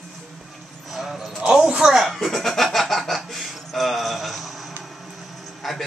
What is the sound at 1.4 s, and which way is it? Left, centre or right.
Speech, centre.